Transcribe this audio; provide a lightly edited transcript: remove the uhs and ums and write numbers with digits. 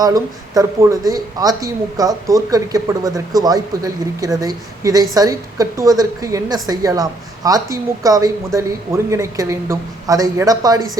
தற்பொழுது அதிமுக தோற்கடிக்கப்படுவதற்கு வாய்ப்புகள் இருக்கிறது. இதை சரி கட்டுவதற்கு என்ன செய்யலாம்? அதிமுகவை முதலில் ஒருங்கிணைக்க வேண்டும். அதை எடப்பாடி.